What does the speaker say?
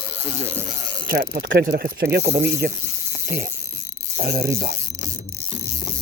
Podkręcę trochę sprzęgiełko, bo mi idzie. Ty, ale ryba.